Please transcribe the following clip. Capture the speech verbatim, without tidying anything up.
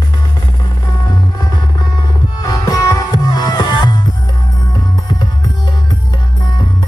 (no speech)